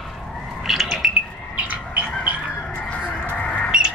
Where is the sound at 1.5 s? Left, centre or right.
Right.